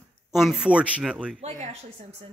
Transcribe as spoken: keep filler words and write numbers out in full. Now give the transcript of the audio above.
Unfortunately. Like Ashlee Simpson.